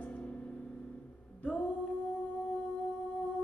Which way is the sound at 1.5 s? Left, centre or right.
Left.